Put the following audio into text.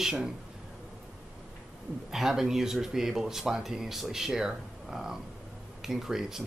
Having users be able to spontaneously share can create some